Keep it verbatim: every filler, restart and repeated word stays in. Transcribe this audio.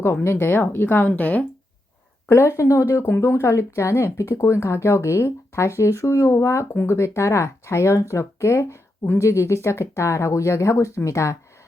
없는데요. 이 가운데 글래스노드 공동 설립자는 비트코인 가격이 다시 수요와 공급에 따라 자연스럽게 움직이기 시작했다라고 이야기하고 있습니다.